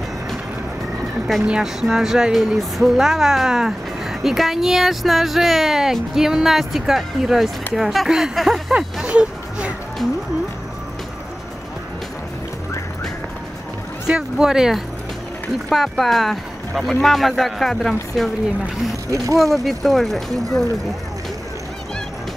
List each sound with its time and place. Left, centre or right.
1.4 s speech: centre
9.0 s a sound: centre
14.0 s speech: centre
15.7 s speech: centre
19.0 s speech: right
19.4 s speech: centre